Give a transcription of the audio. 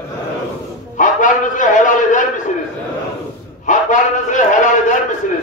Haklarınızı helal eder misiniz? Haklarınızı helal eder misiniz?